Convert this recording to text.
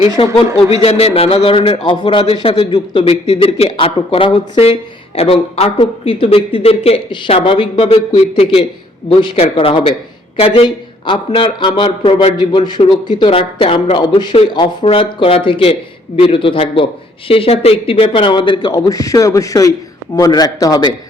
এই সকল অভিযানে নানা ধরনের অপরাধের সাথে যুক্ত ব্যক্তিদেরকে আটক করা হচ্ছে এবং আটককৃত ব্যক্তিদেরকে স্বাভাবিকভাবে কুয়েত থেকে বহিষ্কার করা হবে। কাজেই আপনার আমার প্রবাস জীবন সুরক্ষিত রাখতে আমরা অবশ্যই অপরাধ করা থেকে বিরত থাকব। সেই সাথে একটি ব্যাপার আমাদেরকে অবশ্যই অবশ্যই মনে রাখতে হবে।